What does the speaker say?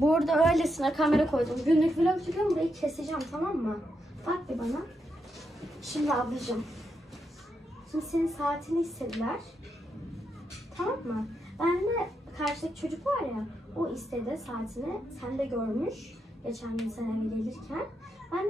Burada öylesine kamera koydum. Günlük vlog çekiyorum. Burayı keseceğim, tamam mı? Bak bir bana. Şimdi ablacığım. Şimdi senin saatini istediler. Tamam mı? Ben de karşıdaki çocuk var ya, o istedi saatini. Sen de görmüş. Geçen gün sen eve gelirken. Ben